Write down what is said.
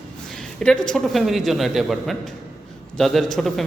এটা একটা ছোটো ফ্যামিলির জন্য একটা অ্যাপার্টমেন্ট, যাদের ছোটো ফ্যামিলি।